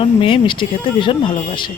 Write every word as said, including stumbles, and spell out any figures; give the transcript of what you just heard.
মেয়ে মিষ্টি খেতে ভীষণ ভালোবাসে।